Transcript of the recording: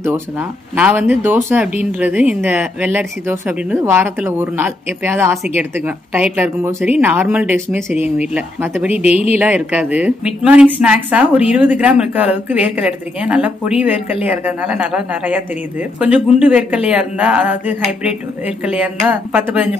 தோசை தான். நான் வந்து தோசை அப்படின்றது, இந்த வெள்ளரிசி தோசை அப்படின்றது வாரத்தில் ஒரு நாள் எப்பயாவது ஆசைக்கு எடுத்துக்குவேன். டயட்டில் இருக்கும்போது சரி, நார்மல் டேஸுமே சரி எங்கள் வீட்டில். மற்றபடி டெய்லிலாம் இருக்காது. மிட் மார்னிங் ஸ்நாக்ஸாக ஒரு 20 கிராம் இருக்க அளவுக்கு வேர்க்கடலை எடுத்திருக்கேன். நல்லா பொடி வேர்க்கடலையாக இருக்கிறதுனால நல்லா நிறையா தெரியுது. கொஞ்சம் குண்டு வேர்க்கடலையாக இருந்தால், அதாவது ஹைப்ரிட் வேர்க்கடலையாக இருந்தால் 10-15.